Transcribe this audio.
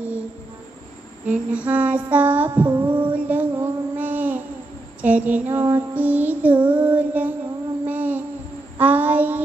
नन्हा सा फूल हूँ मैं, चरणों की धूल हूँ मैं, आई।